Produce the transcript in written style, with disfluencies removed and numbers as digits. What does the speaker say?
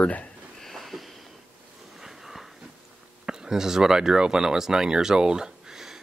This is what I drove when I was 9 years old.